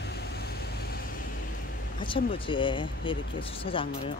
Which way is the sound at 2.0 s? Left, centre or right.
Centre.